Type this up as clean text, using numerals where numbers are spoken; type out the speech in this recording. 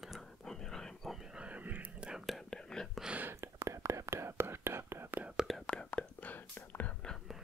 Умираем, умираем. Tap, tap, tap, tap, tap, tap, tap, tap, tap, tap, tap, tap, tap, tap, tap, tap, tap.